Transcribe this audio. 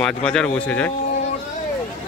মাছ বাজার বসে যায়।